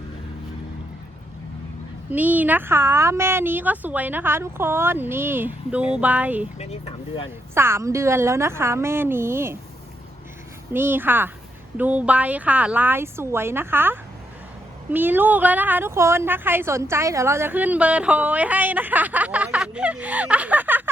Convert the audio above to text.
นี่นะคะ แม่นี้ก็สวยนะคะ ทุกคนนี่ดูใบ แม่นี้3 เดือน 3 เดือนแล้วนะคะ แม่นี้ นี่ค่ะ ดูใบค่ะ ลายสวยนะคะ มีลูกแล้วนะคะ ทุกคนถ้าใครสนใจเดี๋ยวเราจะขึ้นเบอร์โทรไว้ให้นะคะ โอ้ยยังไม่มี